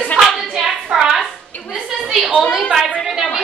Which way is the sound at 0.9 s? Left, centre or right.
Centre.